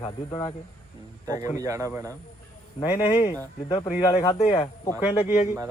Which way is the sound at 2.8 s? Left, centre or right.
Centre.